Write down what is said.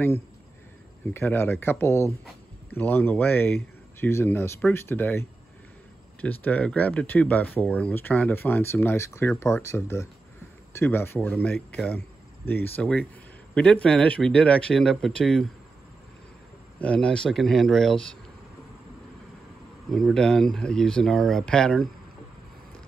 And cut out a couple along the way. I was using spruce today. Just grabbed a 2x4 and was trying to find some nice clear parts of the 2x4 to make these. So we did finish. We did actually end up with two nice looking handrails when we're done using our pattern.